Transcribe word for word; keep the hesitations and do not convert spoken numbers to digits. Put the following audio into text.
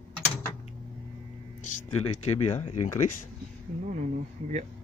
Still eight K B, huh? You increase? No, no, no. Yeah.